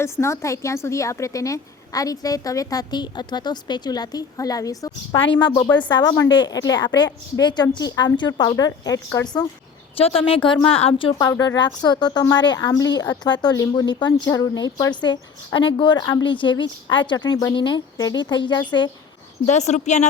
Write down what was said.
ન થાય ત્યાં સુધી આપણે તેને આ રીતે તવેથાથી અથવા તો સ્પેચ્યુલાથી હલાવીશું. પાણીમાં બબલ્સ આવવા માંડે એટલે આપણે 2 ચમચી આમચૂર પાવડર એડ કરશું. જો તમે ઘરમાં આમચૂર પાવડર રાખશો તો તમારે આંબલી અથવા તો લીંબુની પણ જરૂર નહીં પડશે અને ગોળ આંબલી જેવી જ આ ચટણી બનીને રેડી થઈ જશે. 10 રૂપિયાના.